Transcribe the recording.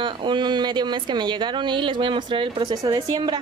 Un medio mes que me llegaron y les voy a mostrar el proceso de siembra.